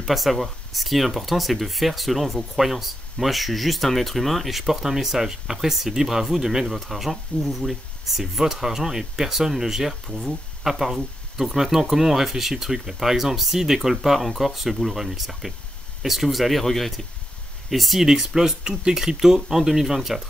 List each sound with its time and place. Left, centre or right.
0.0 s speech: centre
18.0 s speech: centre